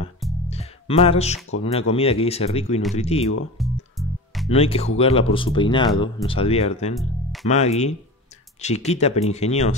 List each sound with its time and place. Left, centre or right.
0.5 s music: centre
1.6 s speech: centre
3.6 s music: centre
4.5 s speech: centre